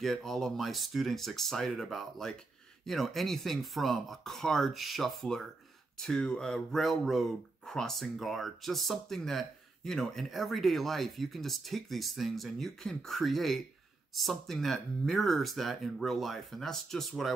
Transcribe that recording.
get all of my students excited about. Like, you know, anything from a card shuffler to a railroad crossing guard, just something that, you know, in everyday life, you can just take these things and you can create something that mirrors that in real life. And that's just what I